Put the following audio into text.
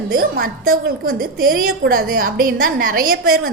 மற்றவங்களுக்கு வந்து தெரியக்கூடாது அப்படின்னு தான் நிறைய பேர்.